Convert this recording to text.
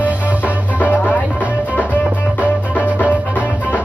Vai.